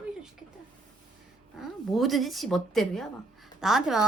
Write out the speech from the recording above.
죽겠다. 어? 뭐든지 지 멋대로야 막. 나한테 막.